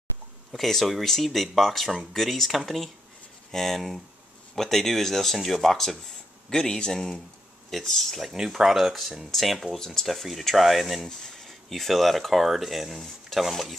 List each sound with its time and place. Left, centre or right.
0.5 s speech: centre
8.3 s speech: centre